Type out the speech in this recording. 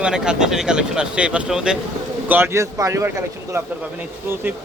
মানে খাদ্য শাড়ি কালেকশন আসছে। এই পাশটার মধ্যে গর্জিয়াস পারিবার কালেকশনগুলো আপনারা পাবেন, এক্সক্লুসিভ।